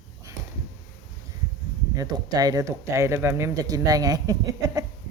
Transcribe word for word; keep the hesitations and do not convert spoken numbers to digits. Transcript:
เดี๋ยวตกใจเดี๋ยวตกใจแล้วแบบนี้มันจะกินได้ไง